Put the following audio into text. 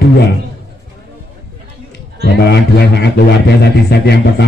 2. Melawan 2 sangat luar biasa di set yang pertama.